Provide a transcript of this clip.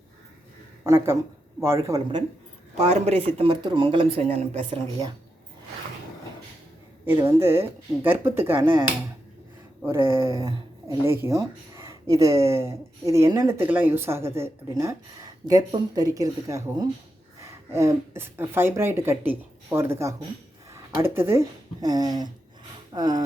வணக்கம், வாழ்க வளமுடன். பாரம்பரிய சித்த மருத்துவர் மங்களம் சிவஞானம் பேசுகிறேங்க ஐயா. இது வந்து கர்ப்பத்துக்கான ஒரு லேகியம். இது என்னென்னத்துக்கெல்லாம் யூஸ் ஆகுது அப்படின்னா, கர்ப்பம் தரிக்கிறதுக்காகவும், ஃபைப்ராய்டு கட்டி போகிறதுக்காகவும், அடுத்தது.